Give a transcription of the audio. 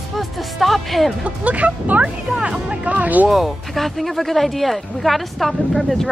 Supposed to stop him. Look how far he got. Oh my gosh. Whoa. I got to think of a good idea. We got to stop him from his